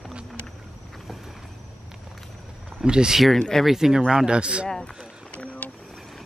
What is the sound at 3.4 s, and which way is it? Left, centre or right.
Speech, centre.